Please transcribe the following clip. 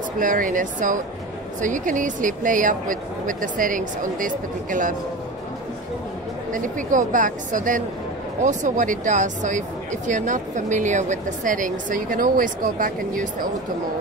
Blurriness. So you can easily play up with the settings on this particular. Then if we go back, so then also what it does, so if you're not familiar with the settings, so you can always go back and use the auto mode.